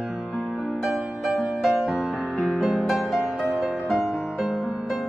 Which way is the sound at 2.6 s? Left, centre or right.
Centre.